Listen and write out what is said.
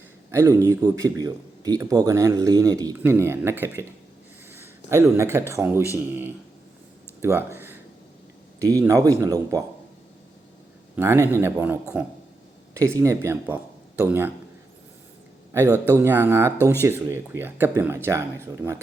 အဲ့လိုညီကိုဖြစ်ပြီးတော့ဒီအပေါ်ဂဏန်း၄နဲ့ဒီ2နဲ့ကနက္ခတ်ဖြစ်တယ်အဲ့လိုနက္ခတ်ထောင်လို့ရှိရင်သူကဒီနောက်ပိတ်နှစ်လုံးပေါင်း5နဲ့2နဲ့ပေါင်းတော့ခွန်ထိပ်စီးနဲ့ပြန်ပေါင်း3ညအဲ့တော့3 5 3 8ဆိုတဲ့ခွေကကပ်ပင်မှာကြာရမယ်ဆိုတော့ဒီမှာ။